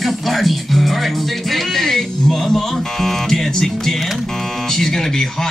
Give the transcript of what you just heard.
Up Guardian. All right, stay, stay, stay. Mama, Dancing Dan. She's gonna be hot.